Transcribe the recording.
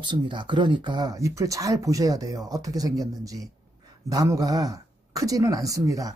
없습니다. 그러니까 잎을 잘 보셔야 돼요. 어떻게 생겼는지. 나무가 크지는 않습니다.